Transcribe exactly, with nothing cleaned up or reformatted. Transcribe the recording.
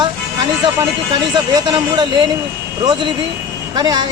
కనీస పనికి కనీస వేతనం కూడా లేని రోజులు ఇవి. కానీ.